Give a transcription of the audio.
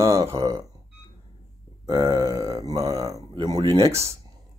Le Moulinex.